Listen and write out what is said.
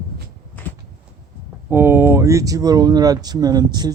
이 집을 오늘 아침에는